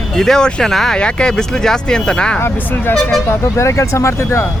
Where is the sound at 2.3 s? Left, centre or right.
Left.